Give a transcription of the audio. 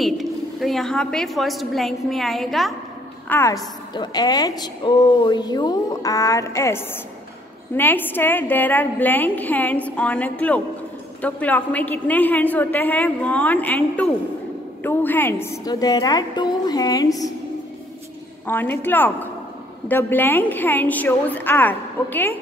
तो यहाँ पे फर्स्ट ब्लैंक में आएगा आवर्स, तो HOURS। Next है there are blank hands on a clock. तो क्लॉक में कितने हैंड्स होते हैं? 1 and 2, 2 hands. तो there are 2 hands on a clock. The blank hand shows hour. Okay.